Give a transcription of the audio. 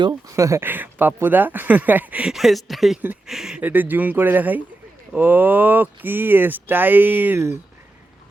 পাপ্পুদা style একটু zoom করে দেখাই। ও কি স্টাইল।